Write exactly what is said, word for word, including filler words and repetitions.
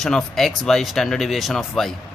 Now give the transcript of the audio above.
Of x by standard deviation of y.